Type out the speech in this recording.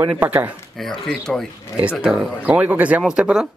Venir para acá. Aquí estoy. Esto. ¿Cómo dijo que se llama usted, perdón?